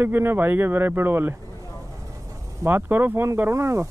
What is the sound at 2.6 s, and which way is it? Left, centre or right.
Speech, right.